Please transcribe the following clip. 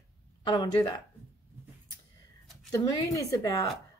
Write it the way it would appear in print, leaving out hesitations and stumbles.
I don't want to do that. The moon is about